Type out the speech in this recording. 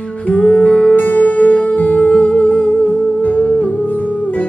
Ooh.